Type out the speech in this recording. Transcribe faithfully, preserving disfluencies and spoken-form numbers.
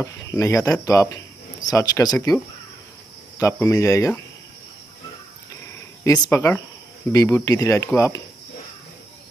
नहीं आता है तो आप सर्च कर सकती हो, तो आपको मिल जाएगा। इस प्रकार वीवो T three light को आप।